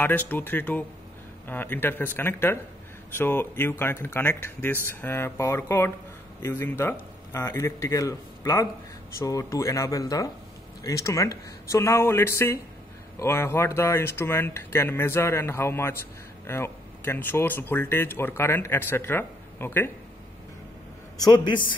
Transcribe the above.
RS232 interface connector. So you can connect this power cord using the electrical plug, so to enable the instrument. So now let's see what the instrument can measure and how much can source voltage or current, etc. Okay, so this